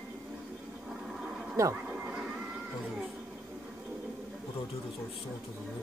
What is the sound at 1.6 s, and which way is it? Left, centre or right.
Speech, right.